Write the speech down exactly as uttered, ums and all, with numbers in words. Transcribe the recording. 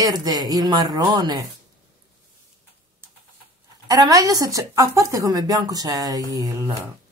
Verde, il marrone. Era meglio se c'è. A parte come bianco c'è il.